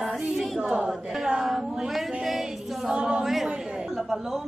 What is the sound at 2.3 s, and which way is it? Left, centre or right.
A capella, centre.